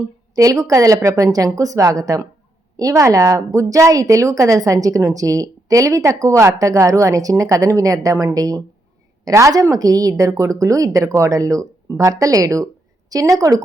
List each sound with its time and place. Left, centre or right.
0.3 s a woman's voice: right